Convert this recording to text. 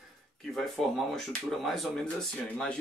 Que vai formar uma estrutura mais ou menos assim, ó. Imagina.